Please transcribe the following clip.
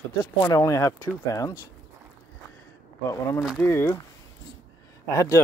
At this point I only have two fans, but what I'm going to do, I had to